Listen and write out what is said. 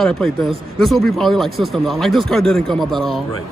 I played this. This will be probably like system down. Like this card didn't come up at all. Right.